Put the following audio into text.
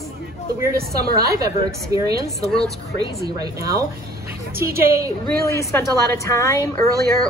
The weirdest summer I've ever experienced. The world's crazy right now. TJ really spent a lot of time earlier.